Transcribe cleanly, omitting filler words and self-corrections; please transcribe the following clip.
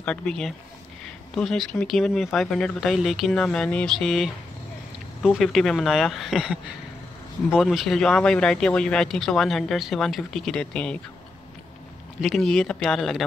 Cut भी गया है। तो उसने इसकी कीमत मुझे 500 बताई, लेकिन ना मैंने उसे 250 में मनाया। बहुत मुश्किल है। जो आम वाली वैरायटी है वो I think so 100 से 150 की देते हैं एक, लेकिन ये तो प्यारा लग रहा है।